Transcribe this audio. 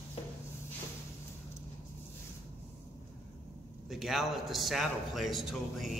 The gal at the saddle place told me